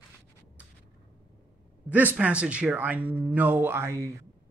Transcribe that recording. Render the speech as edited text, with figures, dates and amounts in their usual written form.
This passage here, I know I